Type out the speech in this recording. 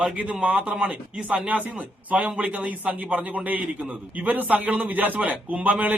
വർഗീയത മാത്രമാണ് ഈ സന്യാസി എന്ന് സ്വയം വിളിക്കുന്ന ഈ സംഘി പറഞ്ഞുകൊണ്ടേയിരിക്കുന്നത്. ഇവര് സംഘികളൊന്നും വിചാരിച്ച പോലെ കുംഭമേളയിൽ.